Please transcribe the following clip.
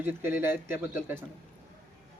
आयोजित केलेले आहेत, त्याबद्दल काय सांगा?